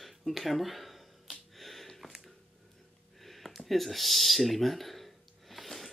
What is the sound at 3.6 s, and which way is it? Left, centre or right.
Speech, centre.